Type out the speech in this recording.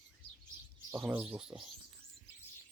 Baxın əziz dostlar.